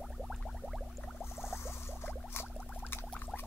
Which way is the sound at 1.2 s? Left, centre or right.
Left.